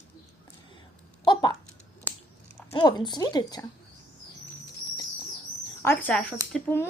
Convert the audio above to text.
Опа! О, він світиться. А це що? Це типу.